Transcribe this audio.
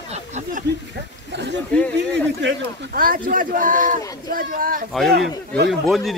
이제 빈빈님이 되죠. 아, 좋아, 좋아. 좋아, 좋아. 아, 여기는 뭔 일이?